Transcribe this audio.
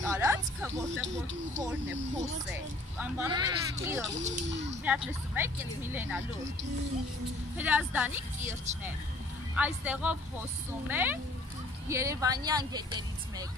Տարածքը, որտեղ որ խորն է, փոս է, անվանում ենք կիրճ։ Մի հատ լսում եք ինձ, Միլենա, լուր։ Հրազդանի կիրճն է։ Այստեղով հոսում է Երևանյան գետերից մեկը։